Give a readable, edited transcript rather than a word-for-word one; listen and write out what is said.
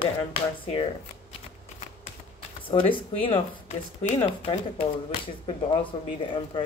The Empress here. So this Queen of Pentacles, which is could also be the Empress.